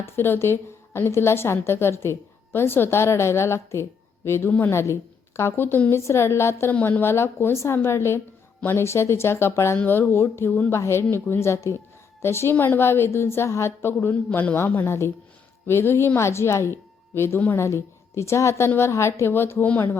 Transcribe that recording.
फिरवते आणि तिला शांत करते, पण स्वतः रडायला लागते. वेदू म्हणाली, काकू, तुम्हीच रडला तर मनवाला कोण सांभाळेल? मनीषा तिच्या कपाळांवर ओठ ठेवून बाहेर निघून जाते. तशी मनवा वेदूंचा हात पकडून मनवा म्हणाली, वेदू, ही माझी आई. वेदू म्हणाली तिच्या हातांवर हात ठेवत, हो मनवा.